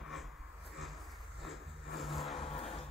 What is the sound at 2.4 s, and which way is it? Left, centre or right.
Vehicle, left.